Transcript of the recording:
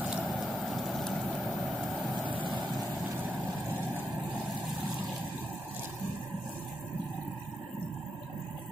(no speech)